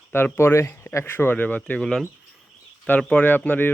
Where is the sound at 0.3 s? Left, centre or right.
Left.